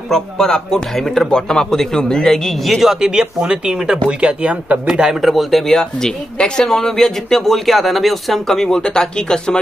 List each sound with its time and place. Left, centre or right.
0.1 s a man's voice: centre
2.8 s speech: centre
5.2 s speech: centre
5.7 s a man's voice: centre